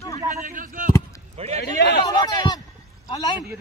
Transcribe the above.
बढ़िया। लाइन।